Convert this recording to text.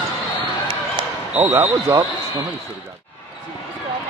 Oh, that was up. Somebody should have got.